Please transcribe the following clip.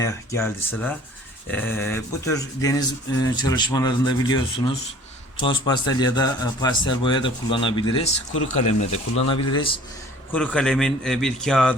Geldi sıra. Bu tür deniz çalışmalarında biliyorsunuz toz pastel ya da pastel boya da kullanabiliriz. Kuru kalemle de kullanabiliriz. Kuru kalemin bir kağıt.